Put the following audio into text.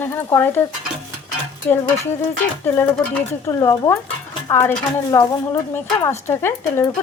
এখানে কড়াইতে তেল বসিয়ে দিয়েছি, তেলের উপর দিয়েছি একটু লবণ, আর এখানে লবণ হলুদ মেখে মাছটাকে তেলের উপর।